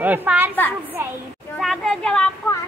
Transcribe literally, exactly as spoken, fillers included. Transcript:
बारिश रुक जाएगी। ज्यादा जब आपको।